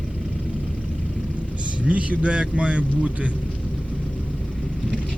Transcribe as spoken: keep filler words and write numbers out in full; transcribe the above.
Сніг іде як має бути.